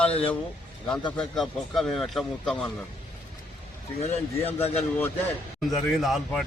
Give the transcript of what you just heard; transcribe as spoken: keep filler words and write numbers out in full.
లేవు, గంత పెక్క పొక్క మేము ఎట్లా ముత్తామన్నారు. సింగరేణి జిఎం దగ్గరికి పోతే జరిగింది. All party.